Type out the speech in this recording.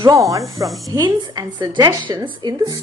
Drawn from hints and suggestions in the